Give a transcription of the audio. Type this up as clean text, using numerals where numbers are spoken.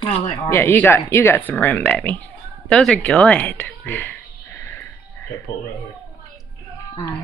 Well, they are. Yeah, you got some room, baby. Those are good. Yeah. That part right here.